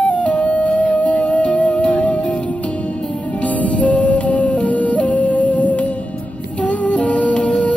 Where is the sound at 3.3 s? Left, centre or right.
Left.